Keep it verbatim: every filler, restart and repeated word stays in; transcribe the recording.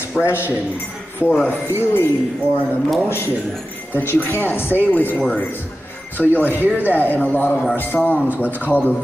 Expression for a feeling or an emotion that you can't say with words. So you'll hear that in a lot of our songs, what's called a